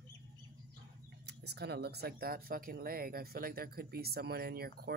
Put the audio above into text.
This kind of looks like that fucking leg. I feel like there could be someone in your corner.